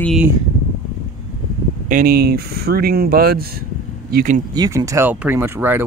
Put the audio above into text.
See any fruiting buds? You can tell pretty much right